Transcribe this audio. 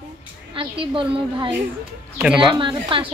আর কি বলবো ভাই, কেন আমার পাশে।